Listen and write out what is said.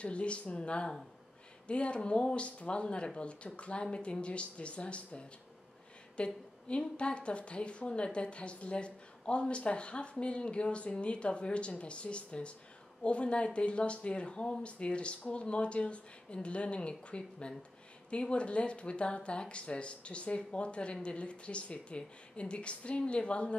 To listen now. They are most vulnerable to climate-induced disaster. The impact of Typhoon Odette has left almost a half million girls in need of urgent assistance. Overnight, they lost their homes, their school modules, and learning equipment. They were left without access to safe water and electricity and extremely vulnerable.